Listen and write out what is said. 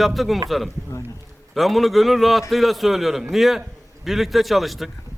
Yaptık mı muhtarım? Aynen. Ben bunu gönül rahatlığıyla söylüyorum. Niye? Birlikte çalıştık.